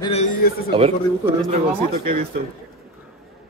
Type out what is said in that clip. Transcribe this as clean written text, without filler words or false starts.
Mira, este es el mejor dibujo de un dragoncito que he visto.